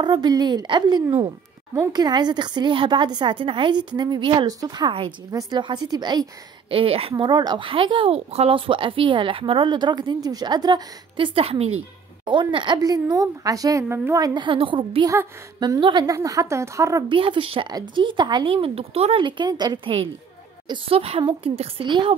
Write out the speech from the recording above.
مرة بالليل قبل النوم. ممكن عايزه تغسليها بعد ساعتين عادي، تنامي بيها للصبح عادي، بس لو حسيتي باي احمرار أو حاجة خلاص وقفيها، الاحمرار لدرجة ان انت مش قادرة تستحمليه. قلنا قبل النوم عشان ممنوع ان إحنا نخرج بيها، ممنوع ان إحنا حتى نتحرك بيها في الشقة، دي تعاليم الدكتورة اللي كانت قالتها لي. الصبح ممكن تغسليها.